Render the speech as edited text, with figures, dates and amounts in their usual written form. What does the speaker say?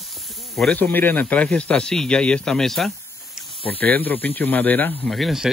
Por eso miren, traje esta silla y esta mesa, porque adentro pinche madera, imagínense.